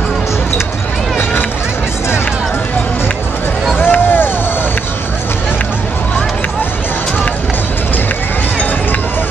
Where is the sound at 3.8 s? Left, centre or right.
Left.